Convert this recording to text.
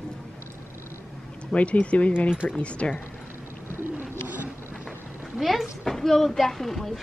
Wait till you see what you're getting for Easter. This will definitely